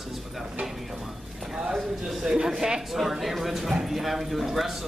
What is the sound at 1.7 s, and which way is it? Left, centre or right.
Speech, centre.